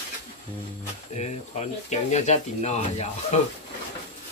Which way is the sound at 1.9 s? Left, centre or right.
Left.